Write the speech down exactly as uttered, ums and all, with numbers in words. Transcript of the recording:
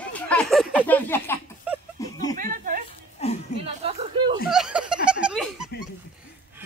En la trajo, creo.